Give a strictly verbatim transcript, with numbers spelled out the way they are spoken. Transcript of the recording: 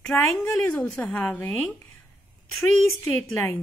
Triangle is also having three straight lines.